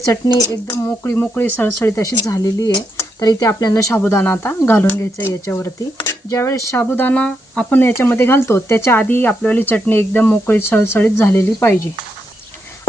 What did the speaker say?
चटणी एकदम मोकळी मोकळी सळसळीत अशी झालेली आहे. तर इथे आपल्याला साबुदाणा आता घालून घ्यायचा आहे याच्यावरती. ज्यावेळेस साबुदाणा आपण याच्यामध्ये घालतो त्याच्या आधी आपल्याला चटणी एकदम मोकळी सळसळीत झालेली पाहिजे.